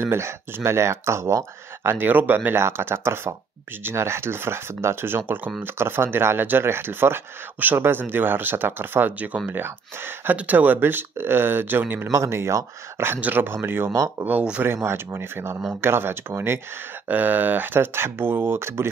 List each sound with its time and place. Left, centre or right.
0.0 s speech: right
1.8 s speech: right
12.1 s speech: right
13.9 s speech: right
14.6 s speech: right